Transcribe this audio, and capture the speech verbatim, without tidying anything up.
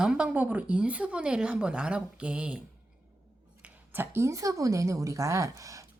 다음 방법으로 인수분해를 한번 알아볼게. 자, 인수분해는 우리가